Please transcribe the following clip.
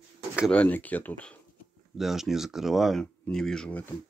Краник я тут даже не закрываю, не вижу в этом.